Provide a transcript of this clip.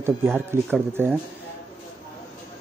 तो बिहार क्लिक कर देते हैं।